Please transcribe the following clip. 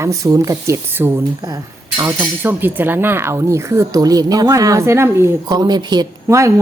30 กับ 70 ค่ะ เอาท่านผู้ชมพิจารณาเอา นี่คือตัวเลขแนวทาง เอาห้อยหัวใส่น้ำอีก ของแม่เพชร ห้อยหัว